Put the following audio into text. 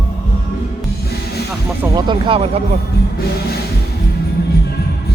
อ่ะมาส่งเราต้นข้าวกันครับทุกคน